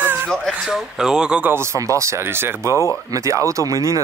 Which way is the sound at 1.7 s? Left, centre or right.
Right.